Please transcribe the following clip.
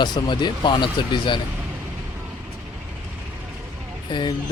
असं मध्ये पानाचं डिझाईन आहे एकदम.